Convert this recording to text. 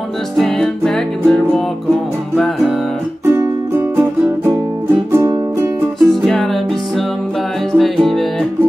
Stand back and let her walk on by. She's gotta be somebody's baby.